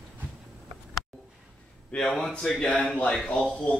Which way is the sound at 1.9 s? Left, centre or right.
Centre.